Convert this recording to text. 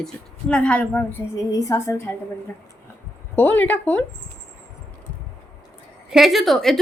না, ঢালো, এই সস আমি ঢালতে পারি না। খোল, এটা খোল। খেয়েছো তো?